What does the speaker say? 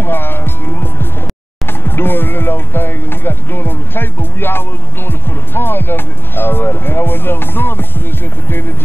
House, and we was doing a little old thing, and we got to do it on the tape, but we always was doing it for the fun of it. Alright. And I was never doing it for this here, but then it